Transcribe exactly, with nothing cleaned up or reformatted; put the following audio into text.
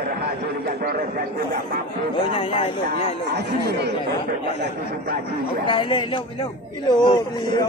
Berhasil dengan Torres dan juga mampu. Oh, nyai, nyai, lu, nyai, lu. Untuk mengantisipasi. Oke, lu, lu, lu. Lu.